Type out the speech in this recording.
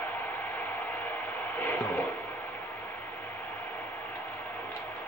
No.